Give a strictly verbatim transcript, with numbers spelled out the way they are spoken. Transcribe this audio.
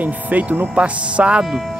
Tem feito no passado.